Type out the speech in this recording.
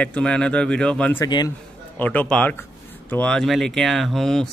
Back to my another video once again auto park. तो आज मैं लेके आया हूँ।